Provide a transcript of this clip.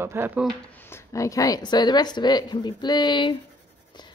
Purple. Okay, so the rest of it can be blue.